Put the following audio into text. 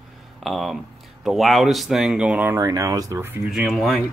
The loudest thing going on right now is the refugium light.